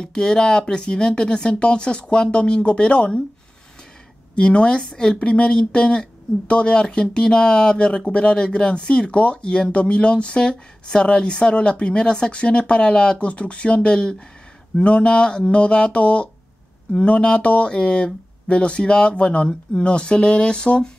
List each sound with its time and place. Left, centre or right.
0.0 s speech: centre
4.4 s speech: left